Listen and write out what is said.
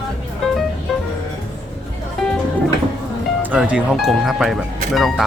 เออจริงๆฮ่องกงถ้าไปแบบไม่ต้องตาม